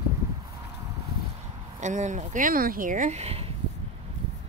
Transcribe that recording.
And then my grandma here.